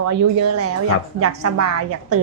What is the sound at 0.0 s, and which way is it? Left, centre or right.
A woman's voice, right.